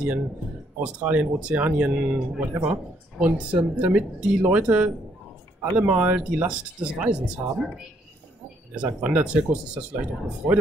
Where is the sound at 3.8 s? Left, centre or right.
Right.